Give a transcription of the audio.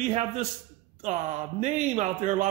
We have this name out there. A lot